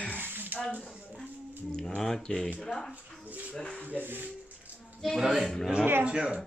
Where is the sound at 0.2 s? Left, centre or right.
Right.